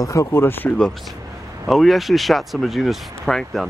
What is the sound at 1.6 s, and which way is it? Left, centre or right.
Speech, centre.